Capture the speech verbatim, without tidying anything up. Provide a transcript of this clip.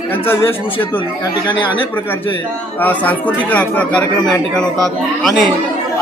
यांच्या वेशभूषेतून या ठिकाणी अनेक प्रकारचे अ, सांस्कृतिक कार्यक्रम या ठिकाणी होतात आणि.